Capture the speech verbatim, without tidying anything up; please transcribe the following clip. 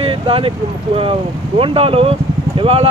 దానికి గూండాలు ఇవాళ.